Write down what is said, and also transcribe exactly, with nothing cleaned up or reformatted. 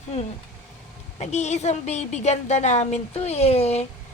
Hmm. Nag-iisang baby ganda namin to eh.